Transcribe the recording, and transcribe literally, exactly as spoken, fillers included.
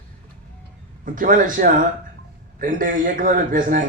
முக்கியமான விஷயம், ரெண்டு இயக்குநர்கள் பேசினாங்க.